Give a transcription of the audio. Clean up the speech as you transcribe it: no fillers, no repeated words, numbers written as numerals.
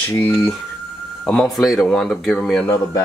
She, a month later, wound up giving me another